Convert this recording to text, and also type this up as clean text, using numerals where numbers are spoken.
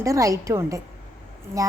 റൈറ്റും ഉണ്ട്. ഞാൻ.